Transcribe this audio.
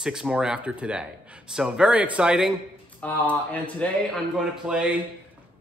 6 more after today. So very exciting. And today I'm going to play.